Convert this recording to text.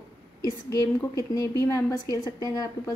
इस गेम को कितने भी मेंबर्स खेल सकते हैं। अगर आपके पास